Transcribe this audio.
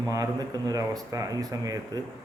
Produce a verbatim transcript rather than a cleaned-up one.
മാറി നിൽക്കുന്ന ഒരവസ്ഥ ഈ സമയത്ത്.